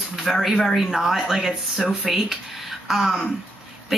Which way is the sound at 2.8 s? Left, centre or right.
Centre.